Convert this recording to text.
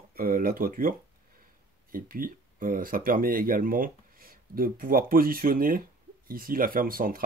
la toiture. Et puis ça permet également de pouvoir positionner ici la ferme centrale.